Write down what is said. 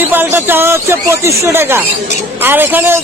পালটা চাওয়া হচ্ছে 2500 টাকা। আর এখানে।